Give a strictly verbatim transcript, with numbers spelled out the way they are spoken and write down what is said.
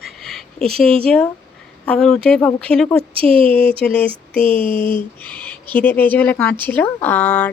এসে এই যে আবার উঠে বাবু খেলু করছে, চলে এসতে খিদে পেয়েছে বলে কাঁদছিল। আর।